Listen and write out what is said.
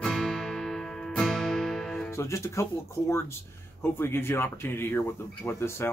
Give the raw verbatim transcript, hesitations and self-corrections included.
So just a couple of chords. Hopefully it gives you an opportunity to hear what the what this sounds.